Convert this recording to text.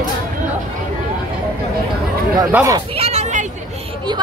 Vamos.